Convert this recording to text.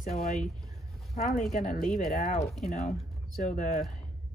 So I probably gonna leave it out, so the